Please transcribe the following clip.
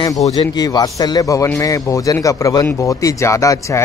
भोजन की। वात्सल्य भवन में भोजन का प्रबंध बहुत ही ज़्यादा अच्छा है।